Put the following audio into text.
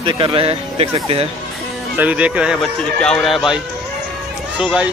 कर रहे हैं, देख सकते हैं सभी देख रहे हैं बच्चे जो क्या हो रहा है भाई। So guys.